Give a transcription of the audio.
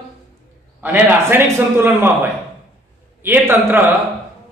અને રાસાયણિક સંતુલનમાં હોય એ તંત્ર.